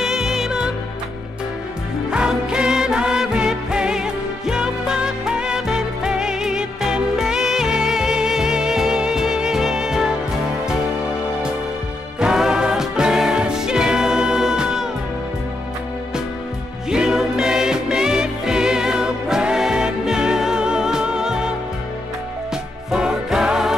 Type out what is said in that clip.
How can I repay you for having faith in me? God bless you. You made me feel brand new. For God.